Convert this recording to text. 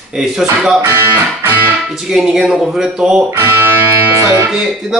人指が1弦、2弦の5フレットを押さえて、で、な